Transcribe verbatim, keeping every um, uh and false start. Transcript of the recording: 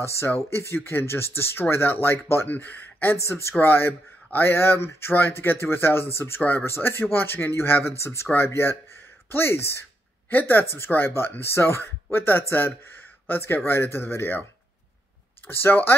So if you can just destroy that like button and subscribe. I am trying to get to a thousand subscribers, so if you're watching and you haven't subscribed yet, please hit that subscribe button. So with that said, let's get right into the video. So I